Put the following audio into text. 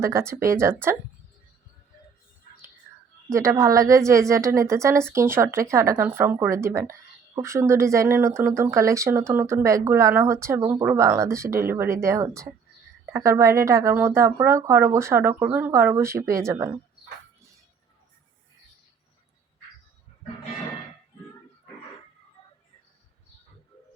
কাছে পেয়ে যাচ্ছেন। যেটা ভালো লাগে, যে যেটা নিতে চান স্ক্রিনশট রেখে অর্ডার কনফার্ম করে দিবেন। খুব সুন্দর ডিজাইনের নতুন নতুন কালেকশন, নতুন নতুন ব্যাগগুলো আনা হচ্ছে এবং পুরো বাংলাদেশে ডেলিভারি দেওয়া হচ্ছে। ঢাকার বাইরে, ঢাকার মধ্যে আপনারা ঘরে বসে অর্ডার করবেন, ঘরে বসেই পেয়ে যাবেন।